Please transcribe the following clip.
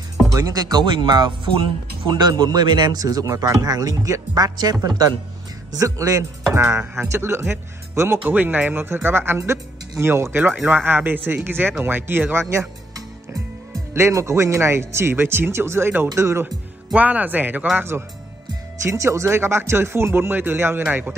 Với những cái cấu hình mà full đơn 40 bên em sử dụng là toàn hàng linh kiện bát chép phân tần dựng lên là hàng chất lượng hết. Với một cấu hình này em nói thật các bác ăn đứt nhiều cái loại loa A, B, C, X, Z ở ngoài kia các bác nhé. Lên một cấu hình như này chỉ với 9,5 triệu đầu tư thôi, quá là rẻ cho các bác rồi. 9,5 triệu các bác chơi full 40 từ leo như này có.